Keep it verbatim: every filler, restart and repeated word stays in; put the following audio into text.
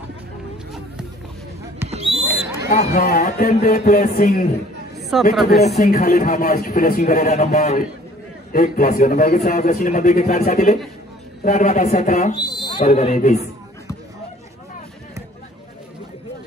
आहा, अत्यन्तै placing placing खाली ठाउँमा प्लेसिङ गरेर नम्बर एक प्लस गर्नुभएको छ जर्सी नम्बर दुईको खेलाडी साथीले। रातबाट सत्र, परिवार बिस।